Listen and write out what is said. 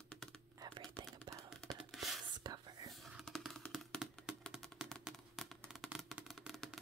Everything about this cover.